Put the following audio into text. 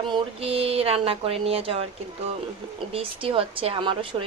মুরগি রান্না করে নিয়ে যাওয়ার, কিন্তু বৃষ্টি হচ্ছে, আমারও শরীর।